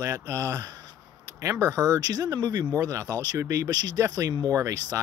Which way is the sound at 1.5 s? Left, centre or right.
Right.